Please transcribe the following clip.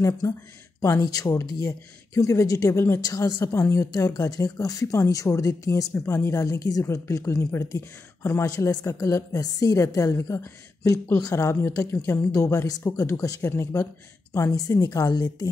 ने अपना पानी छोड़ दिया है, क्योंकि वेजिटेबल में अच्छा खासा पानी होता है और गाजरें काफ़ी पानी छोड़ देती हैं, इसमें पानी डालने की ज़रूरत बिल्कुल नहीं पड़ती। और माशाल्लाह इसका कलर वैसे ही रहता है हलवे का, बिल्कुल ख़राब नहीं होता, क्योंकि हम दो बार इसको कद्दूकश करने के बाद पानी से निकाल लेते हैं।